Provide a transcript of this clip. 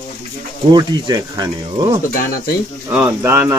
कोटी चाहिँ खाने हो। दाना चाहिँ दाना।